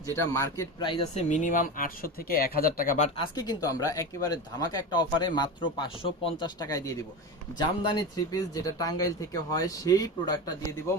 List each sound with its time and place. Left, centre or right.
0.2 s speech: centre; by 3.1 s left
3.2 s speech: centre